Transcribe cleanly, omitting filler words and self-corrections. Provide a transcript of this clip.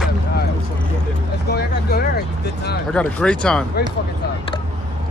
Let's go. I got good. Good time. I got a great time. Great fucking time.